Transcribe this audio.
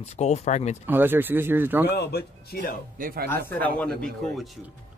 Skull fragments. Oh, that's your excuse? You're drunk? No, but Cheeto, I said I want to be cool with you.